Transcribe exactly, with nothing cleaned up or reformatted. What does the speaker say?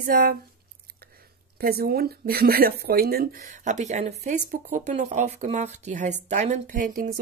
Dieser Person, mit meiner Freundin, habe ich eine Facebook-Gruppe noch aufgemacht, die heißt Diamond Painting.